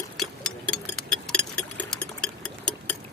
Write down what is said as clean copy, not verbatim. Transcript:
(no speech)